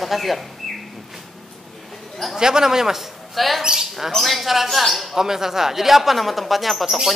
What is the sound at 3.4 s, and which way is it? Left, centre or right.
Speech, centre.